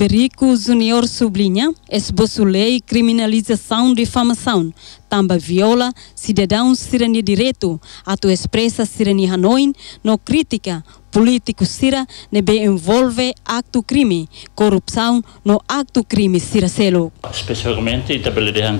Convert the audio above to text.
Frederico Júnior subliña esbosu lei kriminalizasaun difamasaun, tanba viola sidadaun sira-nia direitu atu espresa sira-nia hanoin no kritika polítiku sira ne'ebé envolve aktu krime, korrupsaun no aktu krime sira seluk. Espesifikamente, ita bele dehan